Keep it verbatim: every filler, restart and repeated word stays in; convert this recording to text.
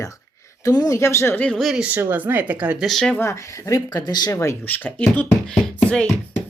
Тому я вже ри- вирішила, знаєте, кажу, дешева рибка, дешева юшка. І тут цей.